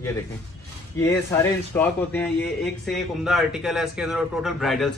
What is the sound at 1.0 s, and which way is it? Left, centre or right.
A man's voice, centre.